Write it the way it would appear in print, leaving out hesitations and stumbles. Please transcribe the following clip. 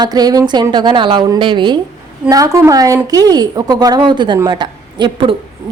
ఆ క్రేవింగ్స్ ఏంటో కానీ అలా ఉండేవి. నాకు మా ఆయనకి ఒక గొడవ అవుతుంది అనమాట ఎప్పుడు.